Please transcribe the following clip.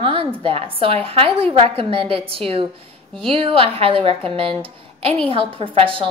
That. So I highly recommend it to you. I highly recommend any health professional.